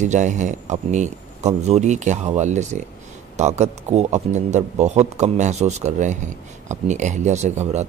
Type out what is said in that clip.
जाए हैं अपनी कमज़ोरी के हवाले से, ताकत को अपने अंदर बहुत कम महसूस कर रहे हैं, अपनी अहलिया से घबराते।